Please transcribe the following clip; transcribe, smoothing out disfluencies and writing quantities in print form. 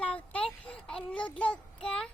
लावते आणि.